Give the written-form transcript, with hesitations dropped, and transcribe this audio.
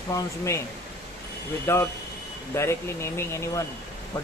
Response में without directly naming anyone.